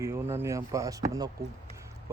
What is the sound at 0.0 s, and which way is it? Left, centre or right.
Speech, centre.